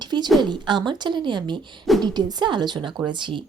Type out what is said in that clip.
Individually আমার চ্যানেলে আমি ডিটেলসে আলোচনা করেছি।